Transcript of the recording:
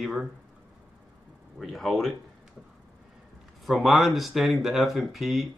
Where you hold it. From my understanding, the FMP